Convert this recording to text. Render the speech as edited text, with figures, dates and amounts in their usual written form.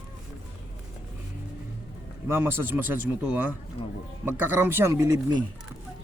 Imamassage-massage mo to ha. Opo. Magkakaram siya, believe me.